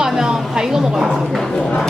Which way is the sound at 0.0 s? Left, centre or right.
Centre.